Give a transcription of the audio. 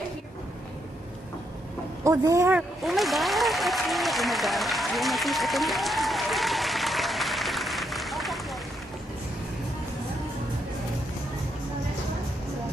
Oh, there! Oh my gosh! That's it! Oh my gosh. Ayan na, sis. Ito na.